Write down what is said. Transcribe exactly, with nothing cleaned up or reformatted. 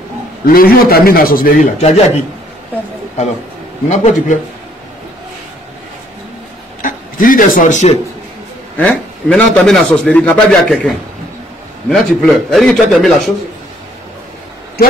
Le jour où on t'a mis dans la sorcellerie, là, tu as dit à qui? Alors, maintenant pourquoi tu pleures? Ah, tu dis des sorciers. Hein? Maintenant on t'a mis dans la sorcellerie, tu n'as pas dit à quelqu'un. Maintenant tu pleures. Ça veut dire que tu as aimé la chose. Tu as